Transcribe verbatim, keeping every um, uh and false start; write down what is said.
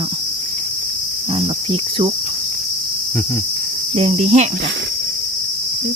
งานบักพริกสุก แดงดีแห้งจ้ะ